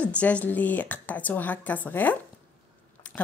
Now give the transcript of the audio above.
الدجاج اللي قطعته هكا صغير.